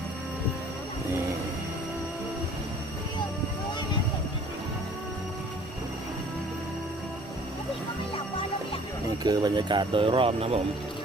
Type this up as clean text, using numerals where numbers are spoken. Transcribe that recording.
นี่ นี่คือบรรยากาศโดยรอบนะผม